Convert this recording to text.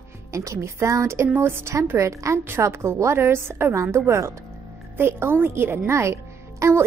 and can be found in most temperate and tropical waters around the world. They only eat at night and will